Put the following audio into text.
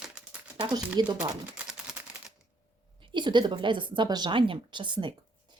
Також її добавлю. І сюди додаю за бажанням часник.